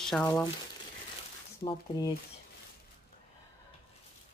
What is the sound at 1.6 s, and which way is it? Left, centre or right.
Speech, left.